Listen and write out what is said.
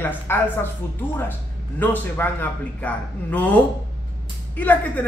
Las alzas futuras no se van a aplicar. No. Y las que tenemos.